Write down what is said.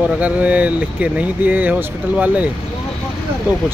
और अगर लिख के नहीं दिए हॉस्पिटल वाले तो कुछ।